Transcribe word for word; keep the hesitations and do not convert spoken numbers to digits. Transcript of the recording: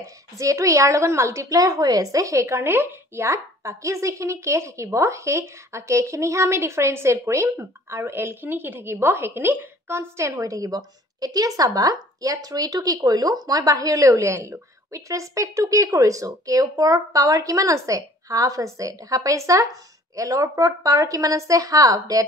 যিহেতু ইয়াৰ লগত মাল্টিপ্লাই হৈ আছে, সেইকাৰণে ইয়াত বাকী যিখিনি কে থাকিব, সেই কেখিনিহে আমি ডিফাৰেঞ্চিয়েট কৰিম আৰু এলখিনি কি থাকিব? সেইখিনি কনষ্টেণ্ট হৈ থাকিব। এতিয়া চাবা, ইয়াত থ্ৰীটো কি কৰিলোঁ? মই বাহিৰলৈ উলিয়াই আনিলোঁ। With respect to কে কৰিছোঁ। কে ওপৰত পাৱাৰ কিমান আছে? হাফ আছে, দেখা পাইছা? এলৰ ওপৰত পাৱাৰ কিমান আছে? হাফ। That.